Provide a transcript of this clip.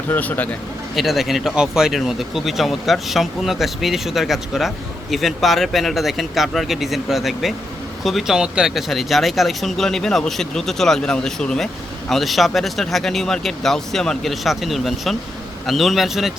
1800 টাকায়। এটা দেখেন, এটা অফ হোয়াইটের মধ্যে খুবই চমৎকার, সম্পূর্ণ কাশ্মীরি সুতার কাজ করা। ইভেন পাড়ের প্যানেলটা দেখেন কাটওয়ার্কের ডিজাইন করা থাকবে। খুবই চমৎকার একটা শাড়ি। যারা এই কালেকশনগুলো নেবেন অবশ্যই দ্রুত চলে আসবেন আমাদের শোরুমে। আমাদের শপ অ্যাড্রেসটা ঢাকা নিউ মার্কেট, গাউসিয়া মার্কেটের সাথে নূর ম্যানশন। আর নূর ম্যানশনের।